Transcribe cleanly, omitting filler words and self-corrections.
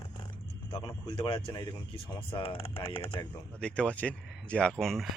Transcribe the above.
তো এখনও খুলতে পারা যাচ্ছে না। এই দেখুন কি সমস্যা দাঁড়িয়ে গেছে একদম। দেখতে পাচ্ছেন যে এখন।